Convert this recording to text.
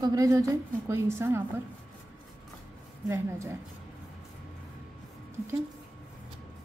Coverage हो जाए और कोई हिस्सा यहाँ पर रह ना जाए, ठीक है।